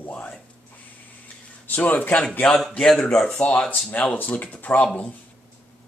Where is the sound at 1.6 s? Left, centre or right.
Left.